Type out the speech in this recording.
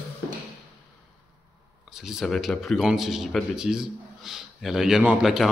Celle-ci, ça va être la plus grande si je dis pas de bêtises. Et elle a également un placard.